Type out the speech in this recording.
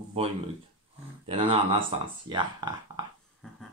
Borgmugg. Det är någon annanstans. Ja.